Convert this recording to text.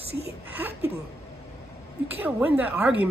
See it happening. You can't win that argument.